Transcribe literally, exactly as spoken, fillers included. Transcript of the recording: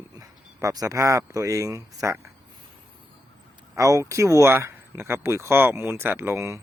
ปรับสภาพตัวเองสะ เอาขี้วัวนะครับ ปุ๋ยคอกมูลสัตว์ลง